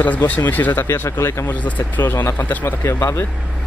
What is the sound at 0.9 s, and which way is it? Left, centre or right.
Speech, left.